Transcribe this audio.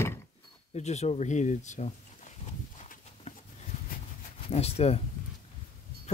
It just overheated, so that's the